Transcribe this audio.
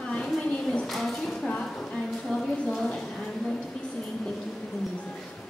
Hi, my name is Audrey Krock. I'm 12 years old and I'm going to be singing Thank You for the Music.